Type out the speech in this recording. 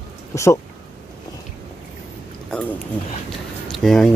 Puso. Kaya.